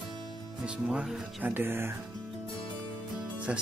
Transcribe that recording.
Ini semua ada.